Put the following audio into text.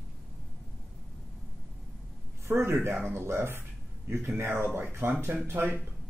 Further down on the left, you can narrow by content type,